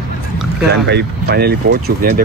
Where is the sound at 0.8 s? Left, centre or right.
Right.